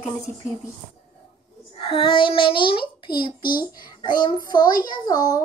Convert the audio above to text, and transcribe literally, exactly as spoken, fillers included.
Gonna see Poopy. Hi, my name is Poopy. I am four years old.